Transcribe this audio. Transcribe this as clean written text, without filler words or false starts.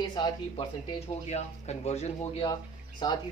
साथ ही परसेंटेज हो गया, कन्वर्जन हो गया, साथ ही।